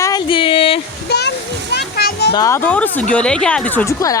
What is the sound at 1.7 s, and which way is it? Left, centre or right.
Music, left.